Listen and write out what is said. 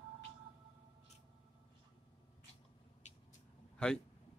はい。